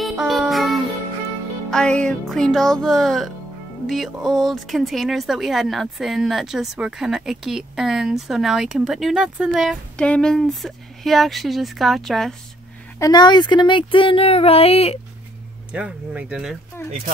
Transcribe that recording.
I cleaned all the old containers that we had nuts in that just were kind of icky, and so now you can put new nuts in there. Damon's, he actually just got dressed, and now he's gonna make dinner, right? Yeah, I'm gonna make dinner.